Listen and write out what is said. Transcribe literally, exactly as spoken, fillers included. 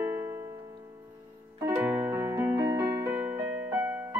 (no speech)